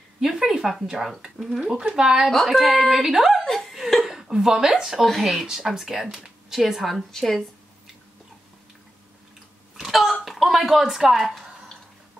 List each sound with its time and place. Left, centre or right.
0.2 s a sound: centre
0.8 s a woman's voice: centre
2.0 s speech: centre
2.4 s a woman's voice: centre
3.3 s laughter: centre
3.7 s chuckle: centre
5.2 s a woman's voice: centre
7.1 s speech: centre
9.8 s a sound: centre